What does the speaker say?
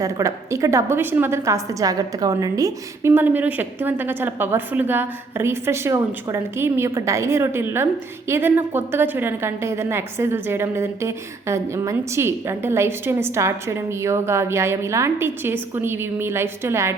కూడా. ఇక డబ్బు విషయం మాత్రం కాస్త జాగ్రత్తగా ఉండండి. మిమ్మల్ని మీరు శక్తివంతంగా, చాలా పవర్ఫుల్గా, రీఫ్రెష్గా ఉంచుకోవడానికి మీ యొక్క డైలీ రొటీన్లో ఏదైనా కొత్తగా చేయడానికి, అంటే ఏదైనా ఎక్సర్సైజ్లు చేయడం, లేదంటే మంచి అంటే లైఫ్ స్టైల్ని స్టార్ట్ చేయడం, యోగా, వ్యాయామం ఇలాంటివి చేసుకుని ఇవి మీ life style add.